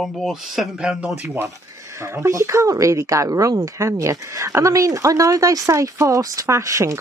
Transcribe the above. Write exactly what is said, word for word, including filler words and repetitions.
One was seven pounds ninety-one. Well, you can't really go wrong, can you? And I mean, I know they say fast fashion,